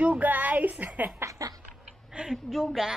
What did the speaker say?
You guys! You guys!